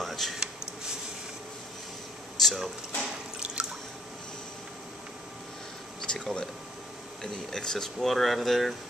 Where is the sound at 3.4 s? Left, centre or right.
Centre.